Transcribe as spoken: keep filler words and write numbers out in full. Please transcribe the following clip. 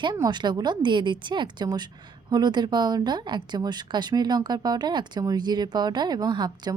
মশলাগুলো দিয়ে দিচ্ছি। এক চামচ হলুদের পাউডার, এক চামচ কাশ্মীরি লঙ্কার পাউডার, এক চামচ জিরে পাউডার এবং হাফ চামচ।